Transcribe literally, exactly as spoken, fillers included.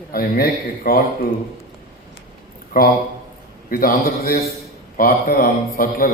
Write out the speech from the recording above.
I make a call to call with Andhra Pradesh partner on fertilizer.